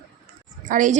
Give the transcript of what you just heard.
আর এই যে।